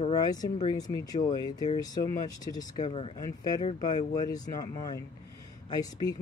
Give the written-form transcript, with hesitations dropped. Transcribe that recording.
Horizon brings me joy. There is so much to discover, unfettered by what is not mine. I speak.